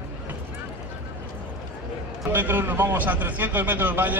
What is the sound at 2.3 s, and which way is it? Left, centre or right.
A man's voice, right.